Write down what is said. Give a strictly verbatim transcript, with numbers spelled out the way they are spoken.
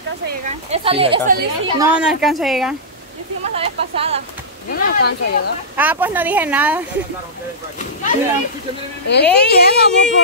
Esa, sí, esa no, no alcanzo a llegar. Hicimos la vez pasada. Yo no alcanzo a llegar. Ah, pues no dije nada. No. Ey, ey, ey, ey.